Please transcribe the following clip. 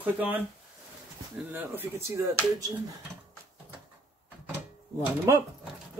Click on, and I don't know if you can see that there, Jim. Line them up.